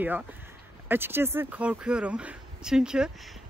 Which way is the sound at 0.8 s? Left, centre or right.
Centre.